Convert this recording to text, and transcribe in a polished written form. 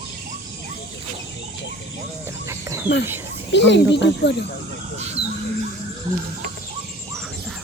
অপেক্ষায় বসে আছি। অন্ধকার।